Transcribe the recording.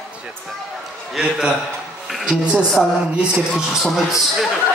Жетті. Жетсе, Сталиннің ескерткіші ұқсамайды.